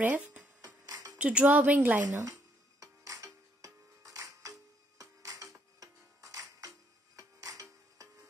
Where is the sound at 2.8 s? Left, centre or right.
Right.